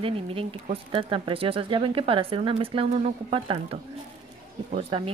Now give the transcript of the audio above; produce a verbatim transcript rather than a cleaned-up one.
Y miren qué cositas tan preciosas. Ya ven que para hacer una mezcla uno no ocupa tanto. Y pues también.